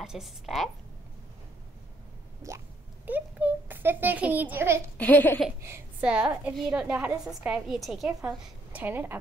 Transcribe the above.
How to subscribe? Yeah. Beep, beep. Sister, can you do it? So, if you don't know how to subscribe, you take your phone, turn it up.